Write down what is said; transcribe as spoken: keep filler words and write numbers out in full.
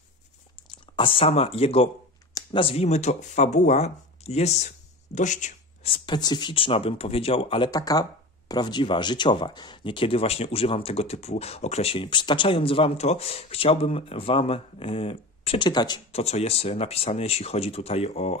A sama jego, nazwijmy to, fabuła jest dość specyficzna, bym powiedział, ale taka prawdziwa, życiowa. Niekiedy właśnie używam tego typu określeń. Przytaczając wam to, chciałbym wam y, przeczytać to, co jest napisane, jeśli chodzi tutaj o